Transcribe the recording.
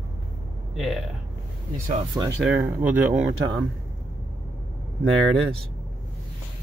Yeah, you saw it flash there. We'll do it one more time. There it is.